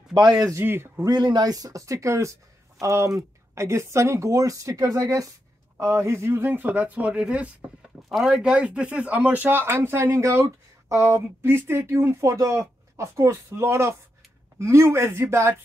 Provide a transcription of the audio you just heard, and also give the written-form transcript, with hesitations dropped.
By SG, really nice stickers. I guess Sunny Gold stickers, I guess, he's using. So that's what it is. All right, guys, this is Aamar Shah. I'm signing out. Please stay tuned for the, of course, lot of new SG bats.